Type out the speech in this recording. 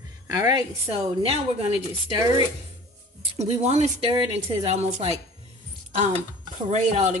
All right, so now we're going to just stir it. We want to stir it until it's almost like parade all.